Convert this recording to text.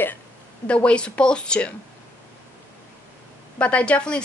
the way it's supposed to. But I definitely